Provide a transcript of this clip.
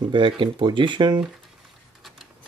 Back in position.